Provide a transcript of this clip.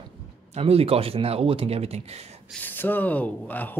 I'm really cautious and I overthink everything. So I hope.